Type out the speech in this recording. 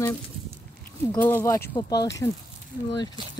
Головач попался.